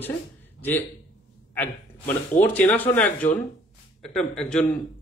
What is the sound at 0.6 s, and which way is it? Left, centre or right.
A man's voice, centre.